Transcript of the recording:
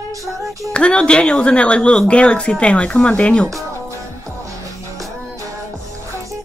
Because I know Daniel was in that like little galaxy thing. Like, come on, Daniel.